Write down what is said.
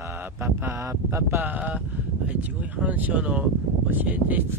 パパパパ。はい、自己批判症の教えて。